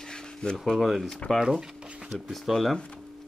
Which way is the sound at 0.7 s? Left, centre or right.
Centre.